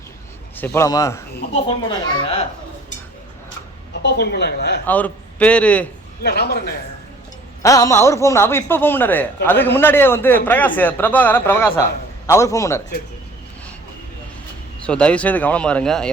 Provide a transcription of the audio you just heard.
சரி, போகலாமா? அப்பா ஃபோன் பண்ணாங்களா? அப்பா ஃபோன் பண்ணாங்களா? அவர் பேர்? இல்ல, ராமரண்ணே. ஆ ஆமாம், அவர் ஃபோன் பண்ண, அவர் இப்போ ஃபோன் பண்ணார். அதுக்கு முன்னாடியே வந்து பிரகாஷ், பிரபாகரன், பிரகாஷா, அவர் ஃபோன் பண்ணார். சரி சரி. ஸோ தயவுசெய்து கவனமாக இருங்க.